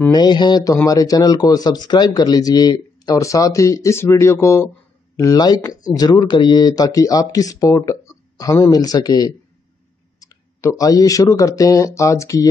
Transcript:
नए हैं तो हमारे चैनल को सब्सक्राइब कर लीजिए और साथ ही इस वीडियो को लाइक ज़रूर करिए ताकि आपकी सपोर्ट हमें मिल सके। तो आइए शुरू करते हैं आज की।